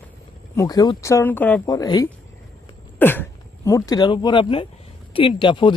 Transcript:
মুখে উচ্চারণ করার পর এই মূর্তিটার উপরে আপনি তিনটা ফু।